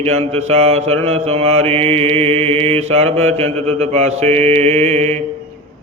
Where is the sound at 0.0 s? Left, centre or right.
Right.